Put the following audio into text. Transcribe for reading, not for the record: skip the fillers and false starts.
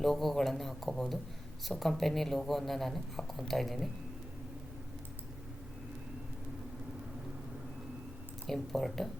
ಲೋಗೋಗಳನ್ನು ಹಾಕ್ಕೋಬೋದು. So company ಲೋಗೋವನ್ನು ನಾನು ಹಾಕ್ಕೊತಾ ಇದ್ದೀನಿ. ಇಂಪೋರ್ಟ್.